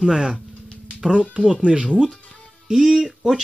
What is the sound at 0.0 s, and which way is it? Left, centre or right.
Speech, centre.